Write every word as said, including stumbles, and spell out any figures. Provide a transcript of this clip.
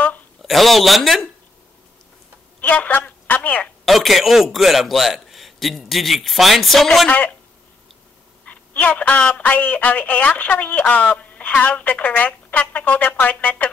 Hello, London? Yes, I'm I'm here. Okay. Oh, good. I'm glad. Did Did you find someone? I, yes, um, I, I I actually um have the correct technical department to